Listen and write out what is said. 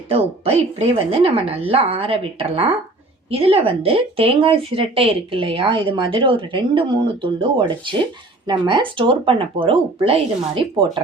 உப்பை இப்படியே வந்து நம்ம நல்லா ஆற விட்டுறலாம். இதில் வந்து தேங்காய் சிரட்டை இருக்கு இல்லையா, இது மாதிரி ஒரு 2-3 துண்டு உடச்சி நம்ம ஸ்டோர் பண்ண போகிற உப்பில் இது மாதிரி போட்டுறலாம்.